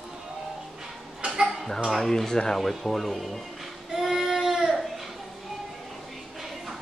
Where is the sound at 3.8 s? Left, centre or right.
Centre.